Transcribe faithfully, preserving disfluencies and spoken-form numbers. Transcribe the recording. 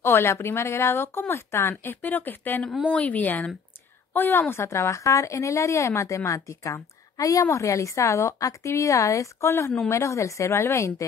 Hola, primer grado, ¿cómo están? Espero que estén muy bien. Hoy vamos a trabajar en el área de matemática. Ahí hemos realizado actividades con los números del cero al veinte.